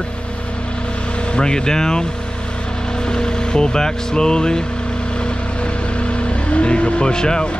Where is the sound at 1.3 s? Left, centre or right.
Centre.